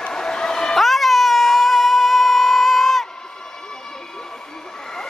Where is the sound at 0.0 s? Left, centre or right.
Centre.